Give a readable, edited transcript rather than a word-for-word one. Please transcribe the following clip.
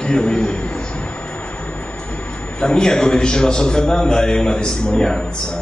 Quindi la mia, come diceva Suor Fernanda, è una testimonianza.